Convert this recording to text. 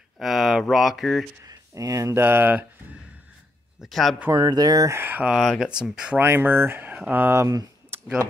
rocker, and the cab corner there. I got some primer. Got a